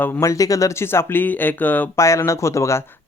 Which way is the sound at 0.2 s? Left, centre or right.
Left.